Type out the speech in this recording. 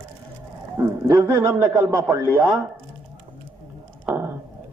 जिस दिन हमने कलमा पढ़ लिया।